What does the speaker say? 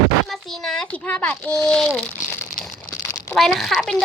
มาซื้อนะ15 บาทเอง ต่อไปนะคะเป็น